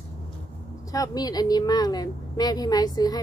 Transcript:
ชอบมีดอันนี้มากเลย แม่พี่ไม้ซื้อให้